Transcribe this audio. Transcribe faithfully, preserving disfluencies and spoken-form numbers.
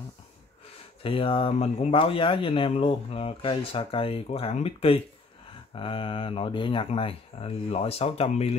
Thì à, mình cũng báo giá với anh em luôn là cây xà cầy của hãng Mickey à, nội địa Nhật này, à, loại sáu trăm mi li.